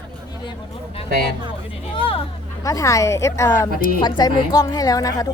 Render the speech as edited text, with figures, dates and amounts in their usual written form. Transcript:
แฟน มาถ่ายเอฟขวัญใจมือกล้องให้แล้วนะคะทุก